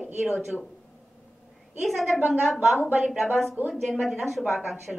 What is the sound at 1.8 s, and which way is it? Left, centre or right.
A woman's voice, centre.